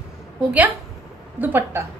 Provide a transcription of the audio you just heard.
हो गया दुपट्टा।